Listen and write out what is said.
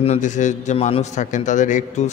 দেশের যে মানুষ থাকেন তাদের একটু।